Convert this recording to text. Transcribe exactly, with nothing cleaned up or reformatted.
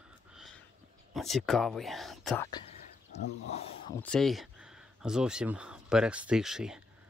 Цікавий. Так. Оцей зовсім перестигший.